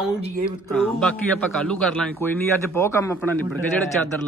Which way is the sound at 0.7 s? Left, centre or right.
Centre.